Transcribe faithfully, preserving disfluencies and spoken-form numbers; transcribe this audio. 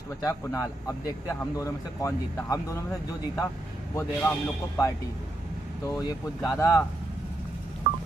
बचा कुणाल। अब देखते हैं हम दोनों में से कौन जीता। हम दोनों में से जो जीता वो देगा हम लोग को पार्टी। तो ये कुछ ज़्यादा।